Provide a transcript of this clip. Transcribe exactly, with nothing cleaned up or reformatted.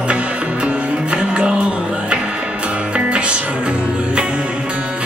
And gone like a way.